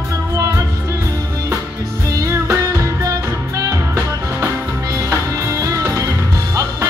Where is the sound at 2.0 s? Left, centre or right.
Right.